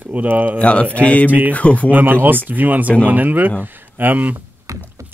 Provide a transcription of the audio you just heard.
Oder RFT, Mikrofon. Neumann Ost, wie man es auch immer nennen will. Ja.